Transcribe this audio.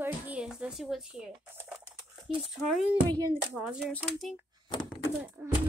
Where he is. Let's see what's here. He's probably right here in the closet or something. But